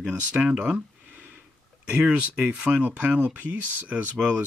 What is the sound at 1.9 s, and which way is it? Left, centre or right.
Speech, right.